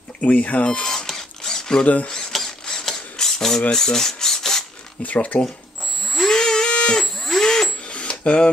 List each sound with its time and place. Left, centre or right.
0.2 s speech: left
0.7 s rodents: centre
2.3 s mechanisms: centre
3.7 s filing: centre
5.0 s speech: left
6.1 s a sound: centre
7.0 s a sound: centre
7.9 s cash register: left